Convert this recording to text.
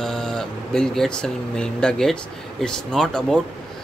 Bill Gates and Melinda Gates. It's not about.